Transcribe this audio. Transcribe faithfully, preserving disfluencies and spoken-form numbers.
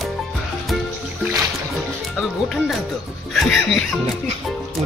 अबे बहुत ठंडा है तो।